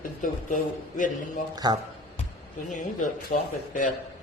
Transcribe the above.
เป็นตัวเว้นมันบ่ ครับ ตัวนี้มันเกิด288